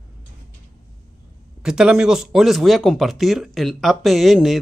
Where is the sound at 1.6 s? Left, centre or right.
Centre.